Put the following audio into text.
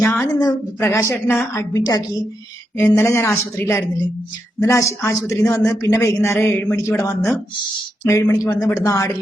ഞാനിന്ന് പ്രകാശേട്ടനെ അഡ്മിറ്റാക്കി. ഇന്നലെ ഞാൻ ആശുപത്രിയിലായിരുന്നില്ലേ. ഇന്നലെ ആശുപത്രിയിൽ നിന്ന് വന്ന് പിന്നെ വൈകുന്നേരം 7 മണിക്ക് ഇവിടെ വന്ന് 7 മണിക്ക് വന്ന് ഇവിടുന്ന് ആടിൽ.